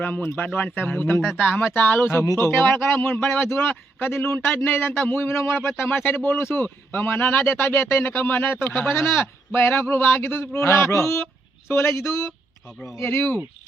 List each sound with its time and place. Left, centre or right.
0.2 s speech: left
0.4 s a man's voice: left